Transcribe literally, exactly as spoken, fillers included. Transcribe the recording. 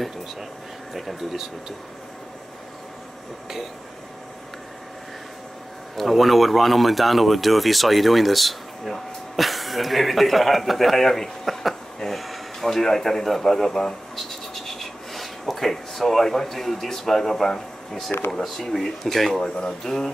I can do this one too. Okay. I wonder what Ronald McDonald would do if he saw you doing this. Yeah. Maybe they can they hire me. Yeah. Only I tell in the burger bun. Okay, so I'm going to use this burger bun instead of the seaweed. Okay. So I'm gonna do.